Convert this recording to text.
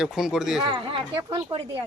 খুন করে দিয়েছে? হ্যাঁ, কে খুন করে দিয়েছে।